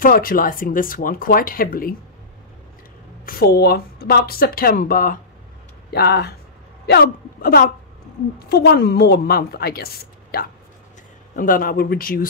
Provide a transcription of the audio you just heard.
Fertilizing this one quite heavily for about September. Yeah, about for one more month, I guess. Yeah. And then I will reduce.